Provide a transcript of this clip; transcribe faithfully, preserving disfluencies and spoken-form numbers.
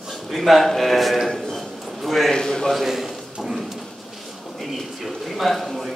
Prima eh, due, due cose d'inizio. Prima un